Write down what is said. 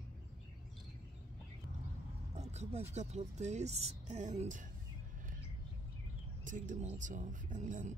I'll come back a couple of days and take the molds off and then